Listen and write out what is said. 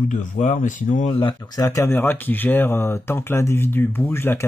De voir, mais sinon, là, donc c'est la caméra qui gère, tant que l'individu bouge, la